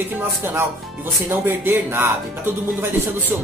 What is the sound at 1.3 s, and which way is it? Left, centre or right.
Speech, right.